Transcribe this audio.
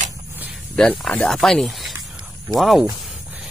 Dan ada apa ini? Wow.